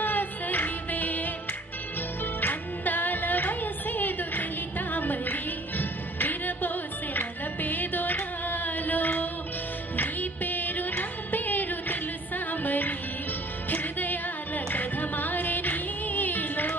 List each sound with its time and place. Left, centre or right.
0.0 s music: left
2.4 s music: left